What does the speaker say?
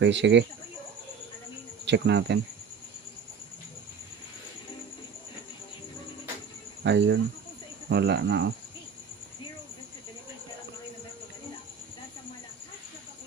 Okay, sige. Check natin. Ayun. Wala na oh.